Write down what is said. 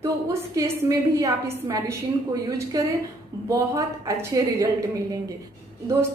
तो उस केस में भी आप इस मेडिसिन को यूज करें, बहुत अच्छे रिजल्ट मिलेंगे। दोस्तों।